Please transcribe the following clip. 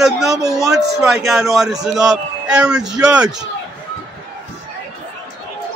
The number one strikeout artist up, Aaron Judge.